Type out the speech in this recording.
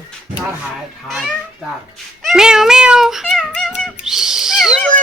Meow, meow.